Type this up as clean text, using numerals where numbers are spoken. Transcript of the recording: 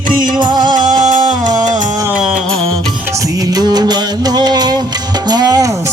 సిలువలో ఆ.